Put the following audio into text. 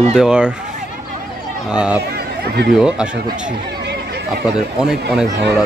দেওয়ার ভিডিও। আশা করছি আপনাদের অনেক অনেক ভালো লাগবে।